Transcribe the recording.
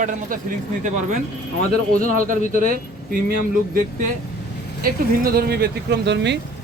মতো ফিলিংস নিতে পারবেন। আমাদের ওজন হালকার ভিতরে প্রিমিয়াম লুক দেখতে একটু ভিন্ন ধর্মী, ব্যতিক্রম ধর্মী।